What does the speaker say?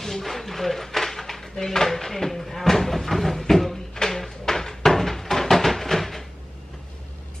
School too, but they never came out of school, so he canceled.